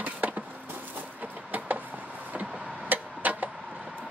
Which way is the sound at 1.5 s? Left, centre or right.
Right.